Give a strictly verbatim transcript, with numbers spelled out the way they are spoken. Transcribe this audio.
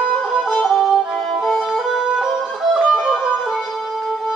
(no speech)